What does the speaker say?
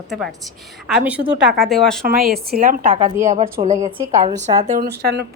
করতে পারছি। আমি শুধু টাকা দেওয়ার সময় এসেছিলাম, টাকা দিয়ে আবার চলে গেছি, কারণ শ্রাদ্ধের অনুষ্ঠান।